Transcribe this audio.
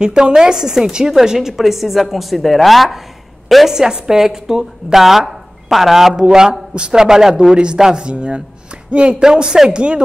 Então, nesse sentido, a gente precisa considerar esse aspecto da parábola, os trabalhadores da vinha. E então, seguindo